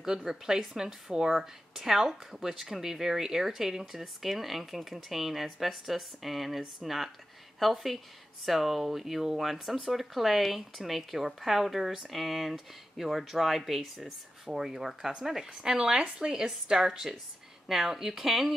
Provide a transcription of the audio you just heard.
Good replacement for talc, which can be very irritating to the skin and can contain asbestos and is not healthy. So you'll want some sort of clay to make your powders and your dry bases for your cosmetics. And lastly is starches. Now you can